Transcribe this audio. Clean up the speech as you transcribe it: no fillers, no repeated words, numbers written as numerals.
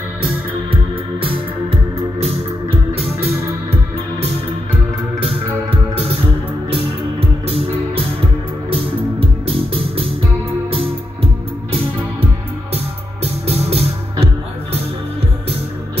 I think of you.